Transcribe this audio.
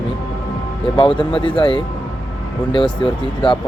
हे बावधनमध्येच आहे, गुंडे वस्तीवरती. तिथं आपण.